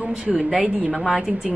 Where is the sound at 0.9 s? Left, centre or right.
Centre.